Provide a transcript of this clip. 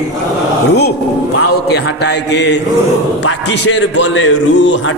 রূহ। পাওকে হাঁটায় কে? পা কিসের বলে? রূহ।